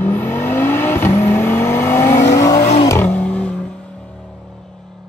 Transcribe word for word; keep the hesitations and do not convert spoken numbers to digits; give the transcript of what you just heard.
(no speech)